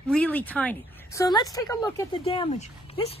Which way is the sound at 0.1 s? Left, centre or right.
Centre.